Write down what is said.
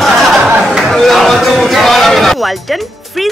Walton fridge.